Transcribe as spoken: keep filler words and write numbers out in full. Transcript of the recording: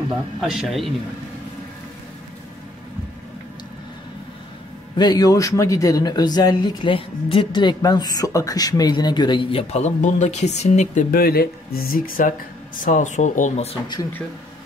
Buradan aşağıya iniyorum. Ve yoğuşma giderini özellikle direkt ben su akış meyline göre yapalım. Bunda kesinlikle böyle zikzak sağ sol olmasın. Çünkü